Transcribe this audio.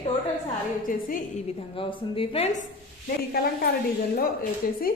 Total sari వచ్చేసి ఈ విధంగా వస్తుంది ఫ్రెండ్స్. ఈ కలంకారీ డిజైన్ లో వచ్చేసి.